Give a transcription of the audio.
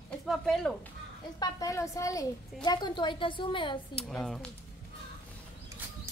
Es papelo. Es papelo, sale. Sí. Ya con toallitas húmedas, sí. Ah.